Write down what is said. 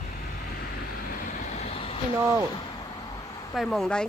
พี่น้อง ไปหม่องใด